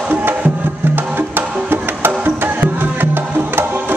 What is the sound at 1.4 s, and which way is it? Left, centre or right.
Music, centre.